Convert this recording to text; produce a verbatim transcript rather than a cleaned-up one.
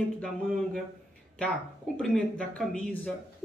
Da manga, tá? Comprimento da camisa.